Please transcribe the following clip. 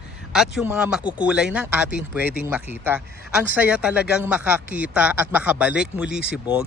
At yung mga makukulay ng ating pwedeng makita. Ang saya talagang makakita at makabalik muli si Bog.